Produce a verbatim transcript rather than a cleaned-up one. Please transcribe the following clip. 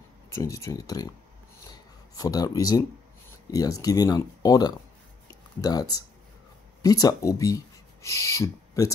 twenty twenty-three. For that reason, he has given an order that Peter Obi should better.